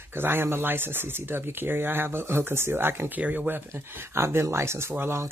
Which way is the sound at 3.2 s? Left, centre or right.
Right.